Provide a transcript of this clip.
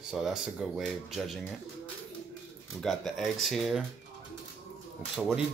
So that's a good way of judging it. We got the eggs here. So what do you